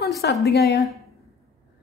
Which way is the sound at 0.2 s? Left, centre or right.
Left.